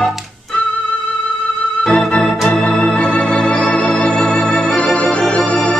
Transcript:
(no speech)